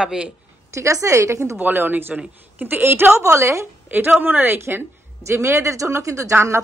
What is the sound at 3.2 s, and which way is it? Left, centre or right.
Speech, right.